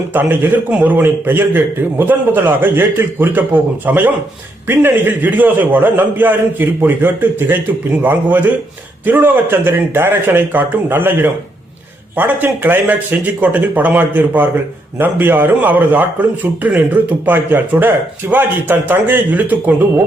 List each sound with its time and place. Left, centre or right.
0.1 s a man's voice: right